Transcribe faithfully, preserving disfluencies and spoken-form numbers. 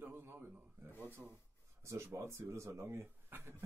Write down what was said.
Lederhosen habe ich noch. Ja. Gerade so. So eine schwarze oder so eine lange.